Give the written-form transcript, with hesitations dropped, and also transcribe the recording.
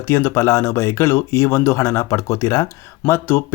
ಪ್ರತಿಯೊಂದು ಫಲಾನುಭವಿಗಳು ಈ ಒಂದು ಹಣನ ಪಡ್ಕೋತೀರಾ ಮತ್ತು.